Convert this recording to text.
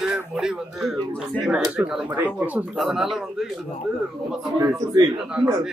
மொழி வந்து அதனால வந்து இது வந்து ரொம்ப தவறான. நாங்க வந்து.